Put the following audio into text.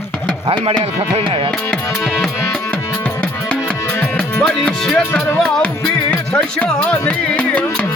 હાલ મારી હાલ ખખઈ ના યાર. મારી શેતરવા ઊભી થશે નહીં.